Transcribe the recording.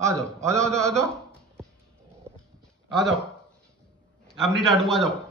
आ जाओ आ जाओ आ जाओ आ जाओ आ जाओ, अब नहीं डांटूंगा, आ जाओ।